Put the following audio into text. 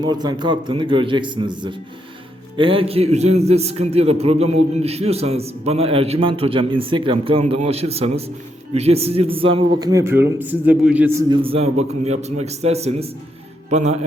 Ortadan kalktığını göreceksinizdir. Eğer ki üzerinizde sıkıntı ya da problem olduğunu düşünüyorsanız bana Ercüment Hocam Instagram kanalından ulaşırsanız ücretsiz yıldızname bakımı yapıyorum. Siz de bu ücretsiz yıldızname bakımını yaptırmak isterseniz bana